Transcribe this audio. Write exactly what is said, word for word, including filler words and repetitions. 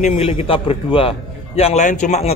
Ini milik kita berdua. Yang lain cuma.